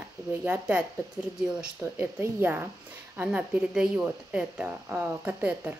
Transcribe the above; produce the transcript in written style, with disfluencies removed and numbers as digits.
Я опять подтвердила, что это я. Она передает это катетер.